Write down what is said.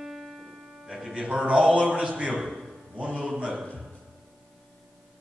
That could be heard all over this building. One little note.